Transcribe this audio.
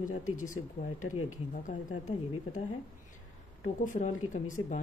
हो जाती है जिसे ग्वाइटर या घेंघा कहा जाता है, ये भी पता है। टोकोफेरॉल की कमी से।